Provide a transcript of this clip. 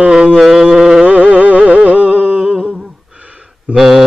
La.